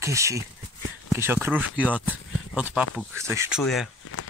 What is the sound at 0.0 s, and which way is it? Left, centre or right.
Speech, centre.